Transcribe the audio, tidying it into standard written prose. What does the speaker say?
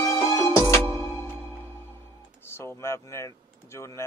सो मैं अपने जो नया